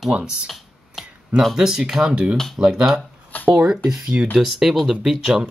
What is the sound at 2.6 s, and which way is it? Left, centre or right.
Speech, centre.